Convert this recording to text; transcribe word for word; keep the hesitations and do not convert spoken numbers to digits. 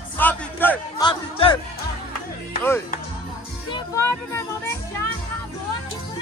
Papi, papi, Oi. Se for pro meu irmão beijar, acabou aqui.